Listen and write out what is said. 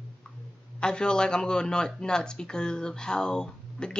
I feel like I'm going nuts because of how the